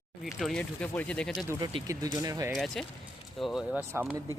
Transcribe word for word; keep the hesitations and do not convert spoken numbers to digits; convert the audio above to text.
Victoria ঢুকে পড়েছে, দেখেছো দুটো টিকিট দুজনের হয়ে গেছে। তো এবার সামনের দিকে।